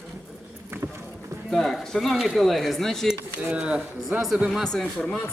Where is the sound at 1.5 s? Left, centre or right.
Centre.